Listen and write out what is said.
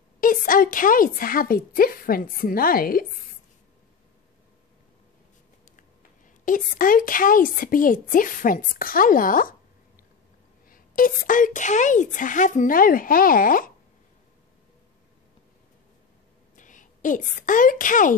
It's okay to have a different nose. It's okay to be a different colour. It's okay to have no hair. It's okay.